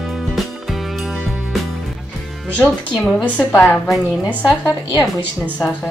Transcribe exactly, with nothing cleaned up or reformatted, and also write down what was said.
В желтки мы высыпаем ванильный сахар и обычный сахар.